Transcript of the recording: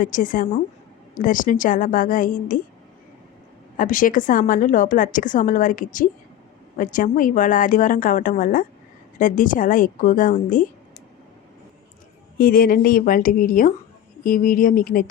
వచ్చేసాము. దర్శనం చాలా బాగా అయ్యింది. అభిషేక సామాన్లు లోపల అర్చక స్వాముల వారికి ఇచ్చి వచ్చాము. ఇవాళ ఆదివారం కావటం వల్ల రద్దీ చాలా ఎక్కువగా ఉంది. ఇదేనండి ఇవాళ వీడియో. ఈ వీడియో మీకు నచ్చి.